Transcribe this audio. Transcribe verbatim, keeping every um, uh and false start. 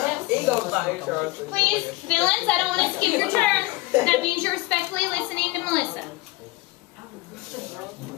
He gonna fight Charleston. Please, villains, I don't want to skip your turn. That means you're respectfully listening to Melissa.